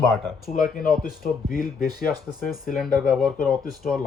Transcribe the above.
Inverter. চুলা কিনে অতিষ্ঠ, বিল বেশি আসতেছে, সিলিন্ডার ব্যবহার করে অতিষ্ঠ।